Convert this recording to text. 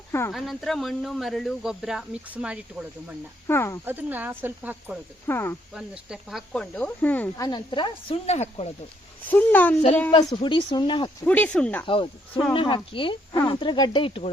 ಆನಂತರ ಮಣ್ಣು, ಮರಳು, ಗೊಬ್ಬರ ಮಿಕ್ಸ್ ಮಾಡಿ ಇಟ್ಕೊಳ್ಳೋದು ಮಣ್ಣ. ಅದನ್ನ ಸ್ವಲ್ಪ ಹಾಕೊಳ್ಳೋದು. ಒಂದು ಸ್ಟೆಪ್ ಹಾಕೊಂಡು ಆನಂತರ ಸುಣ್ಣ ಹಾಕೊಳ್ಳೋದು. ಸುಣ್ಣ ಅಂದ್ರೆ? ಸ್ವಲ್ಪ ಹುಡಿ ಸುಣ್ಣ ಹಾಕಿ. ಹುಡಿ ಸುಣ್ಣ. ಹೌದು, ಸುಣ್ಣ ಹಾಕಿ ಆನಂತರ ಗಡ್ಡೆ ಇಟ್ಕೊಳ್ಳೋದು.